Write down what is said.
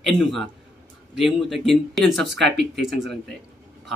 En nung ha riang mu takin in subscribe pik thei chang chang te.